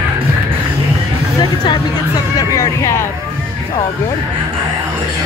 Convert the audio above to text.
Second time we get something that we already have. It's all good.